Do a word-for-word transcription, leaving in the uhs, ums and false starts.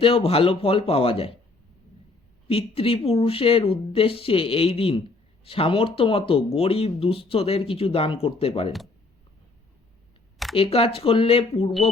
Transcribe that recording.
ভালো ফল পাওয়া যায়। পিতৃপুরুষের উদ্দেশ্যে এই দিন সামর্থ্য মতো গরিব দুস্থদের কিছু দান করতে পারেন। এ কাজ করলে পূর্ব।